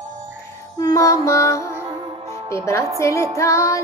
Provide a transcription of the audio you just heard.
Mama, pe brațele tale.